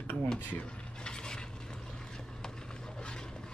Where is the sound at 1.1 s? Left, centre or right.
Centre.